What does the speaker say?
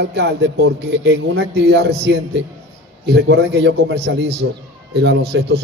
Alcalde, porque en una actividad reciente, y recuerden que yo comercializo el baloncesto.